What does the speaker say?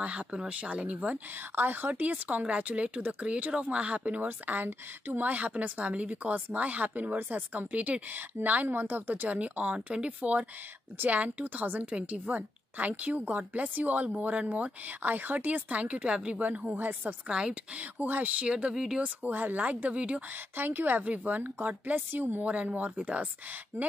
My Happy Universe Shalini 1. I heartiest congratulate to the creator of My Happy Universe and to My Happiness family because My Happy Universe has completed 9 months of the journey on 24 Jan 2021. Thank you. God bless you all more and more. I heartiest thank you to everyone who has subscribed, who has shared the videos, who have liked the video. Thank you everyone. God bless you more and more with us. Next.